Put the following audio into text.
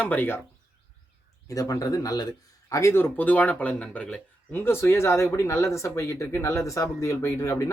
பரிகாரம் இதை பண்ணுறது நல்லது. ஆக இது ஒரு பொதுவான பலன் நண்பர்களே. உங்கள் சுய ஜாதகப்படி நல்ல திசை போய்கிட்டு இருக்கு, நல்ல திசாபுக்திகள் போய்கிட்டு இருக்கு அப்படின்னா.